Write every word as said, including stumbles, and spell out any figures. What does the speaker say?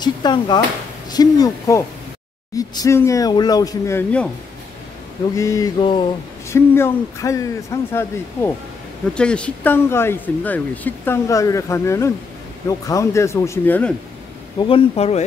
식당가 십육 호 이 층에 올라오시면요, 여기 그 신명칼 상사도 있고 이쪽에 식당가 있습니다. 여기 식당가 요래 가면은 요 가운데서 오시면은 요건 바로.